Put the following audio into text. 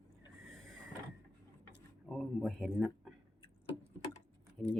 โอ้ บ่เห็นนะ เห็นอยู่